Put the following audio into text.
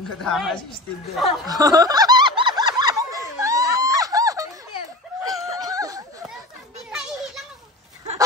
Katama si Steve.